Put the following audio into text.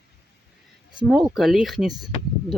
Смолка, ліхніс.